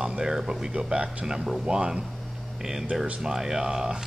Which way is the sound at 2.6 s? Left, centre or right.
Centre.